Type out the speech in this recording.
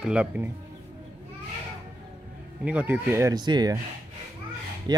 Gelap ini. Ini kode BRZ ya.